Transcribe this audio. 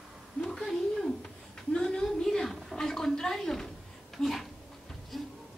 No, cariño. No, no, mira, al contrario. Mira.